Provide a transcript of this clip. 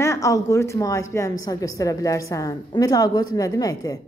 Alqoritmə aid bir dənə misal göstərə bilərsən? Ümumiyyətlə alqoritm nə deməkdir?